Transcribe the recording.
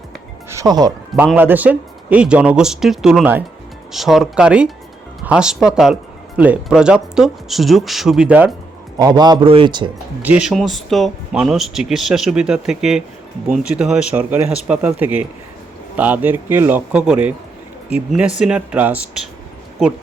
শহর। বাংলাদেশের এই জনগোষ্ঠীর তুলনায় সরকারি হাসপাতালে পর্যাপ্ত সুযোগ সুবিধার অভাব রয়েছে। যে সমস্ত মানুষ চিকিৎসা সুবিধা থেকে বঞ্চিত হয় সরকারি হাসপাতাল থেকে, তাদেরকে লক্ষ্য করে ইবনে সিনা ট্রাস্ট।